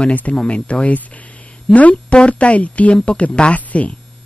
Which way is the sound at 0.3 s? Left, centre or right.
Left.